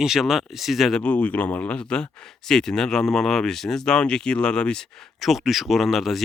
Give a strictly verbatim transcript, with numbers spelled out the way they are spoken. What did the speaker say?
İnşallah sizler de bu uygulamalarda zeytinden randıman alabilirsiniz. Daha önceki yıllarda biz çok düşük oranlarda